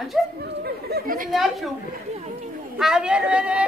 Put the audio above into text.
አንቺ ምንድን ነው ያልሽው? አቤል።